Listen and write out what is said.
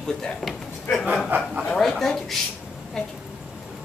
With that. All right, thank you. Shh, thank you.